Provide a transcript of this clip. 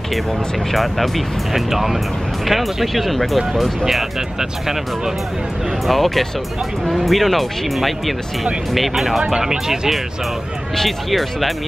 Cable in the same shot. That would be And Domino. Kind of looked like she was in regular clothes though. Yeah, that's kind of her look. Oh, okay, so we don't know. She might be in the scene, maybe not, but I mean, she's here, so. She's here, so that means.